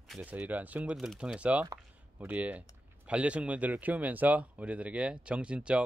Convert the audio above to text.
그래서 이러한 식물들을 통해서 우리의 반려식물들을 키우면서 우리들에게 정신적,